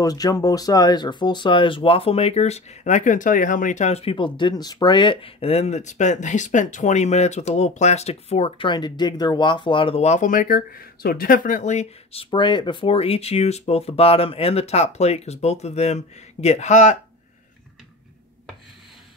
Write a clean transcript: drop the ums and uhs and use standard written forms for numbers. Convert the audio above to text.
Those jumbo size or full size waffle makers, and I couldn't tell you how many times people didn't spray it, and then they spent 20 minutes with a little plastic fork trying to dig their waffle out of the waffle maker. So definitely spray it before each use, both the bottom and the top plate, because both of them get hot.